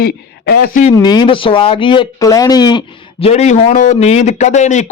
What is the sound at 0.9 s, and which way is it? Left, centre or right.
Speech, centre.